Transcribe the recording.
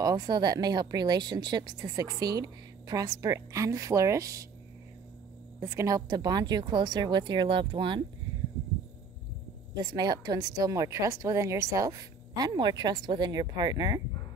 Also, that may help relationships to succeed, prosper, and flourish. This can help to bond you closer with your loved one. This may help to instill more trust within yourself and more trust within your partner.